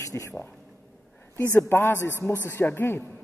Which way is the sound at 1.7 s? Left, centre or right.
Left.